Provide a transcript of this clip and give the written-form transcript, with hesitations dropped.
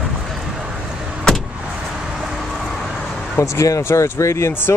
Once again, I'm sorry it's radiant so